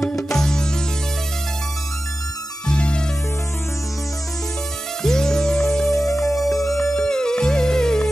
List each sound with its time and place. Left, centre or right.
0.3 s music: centre
2.6 s music: centre
5.0 s music: centre
5.9 s music: left
6.2 s music: centre